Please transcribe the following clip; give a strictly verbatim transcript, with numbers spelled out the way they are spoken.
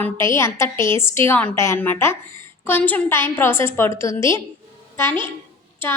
ఉంటాయి, అంత టేస్టీగా ఉంటాయి అన్నమాట. కొంచెం టైం ప్రాసెస్ పడుతుంది కానీ.